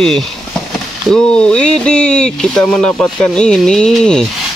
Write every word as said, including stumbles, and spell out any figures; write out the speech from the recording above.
Uh, ini kita mendapatkan ini.